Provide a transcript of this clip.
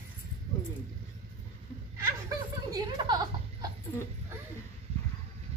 இருடா.